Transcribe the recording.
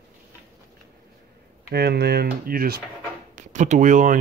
And then you just put the wheel on.